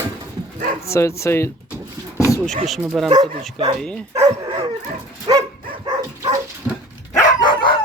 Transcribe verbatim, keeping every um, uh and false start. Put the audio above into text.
Це, цей сучки, що ми беремо, це дочка її.